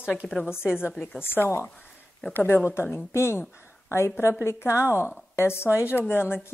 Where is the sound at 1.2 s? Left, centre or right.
Left.